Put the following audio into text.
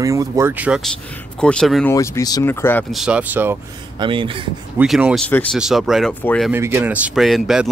I mean, with work trucks, of course, everyone always beats them to crap and stuff. So, I mean, we can always fix this up right up for you. Maybe getting a spray and bed.